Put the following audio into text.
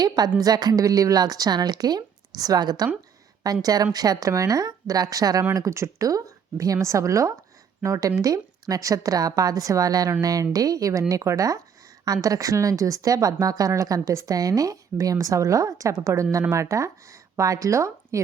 Padmaja Khandavilli vlogs ఛానల్కి స్వాగతం. పంచారామ క్షేత్రమైన ద్రాక్షారామానికి చుట్టూ భీమసభలో 108 నక్షత్ర పాద శివాలయాలు ఉన్నాయండి. ఇవన్నీ కూడా అంతరిక్షంలో చూస్తే పద్మాకారంలో కనిపిస్తాయని భీమసభలో చెప్పబడిందనమాట. వాటిలో ఈ